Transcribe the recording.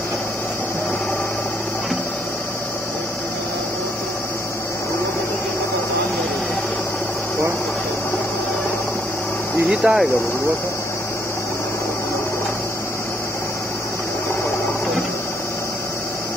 कौन? यही तो आएगा बबलुआ का।